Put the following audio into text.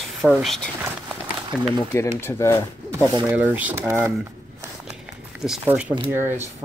First, and then we'll get into the bubble mailers. This first one here is